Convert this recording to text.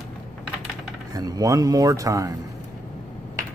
And one more time.